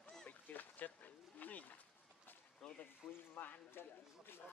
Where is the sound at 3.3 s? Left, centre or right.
Left.